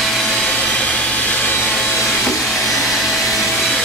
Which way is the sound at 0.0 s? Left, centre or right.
Centre.